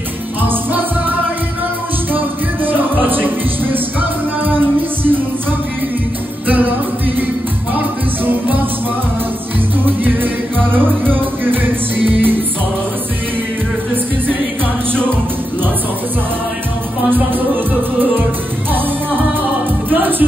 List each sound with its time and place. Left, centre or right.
0.4 s music: right
2.1 s music: right
6.4 s music: right
9.8 s music: right
19.9 s music: right